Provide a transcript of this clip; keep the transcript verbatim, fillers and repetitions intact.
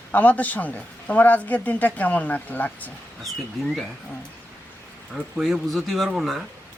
আমাদের সঙ্গে। তোমার আজকের দিনটা কেমন লাগ- লাগছে? আজকের দিনটা আমি কইয়ে বুঝতে পারবো না।